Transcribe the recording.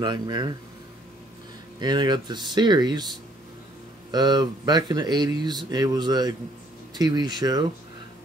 Nightmare. And I got the series of back in the 80s. It was a TV show.